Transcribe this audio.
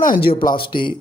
Angioplasty.